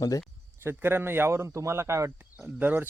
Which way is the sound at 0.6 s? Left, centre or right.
Right.